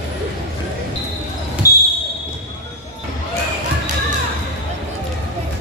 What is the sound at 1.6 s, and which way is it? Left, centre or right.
Basketball bounce, left.